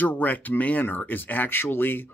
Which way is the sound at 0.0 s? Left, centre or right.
Left.